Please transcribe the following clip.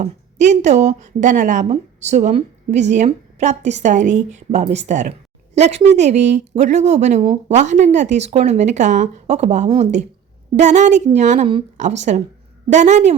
దీంతో ధనలాభం, శుభం, విజయం ప్రాప్తిస్తాయని భావిస్తారు. లక్ష్మీదేవి గుడ్లగూబను వాహనంగా తీసుకోవడం వెనుక ఒక భావం ఉంది. ధనానికి జ్ఞానం అవసరం. ధనాన్ని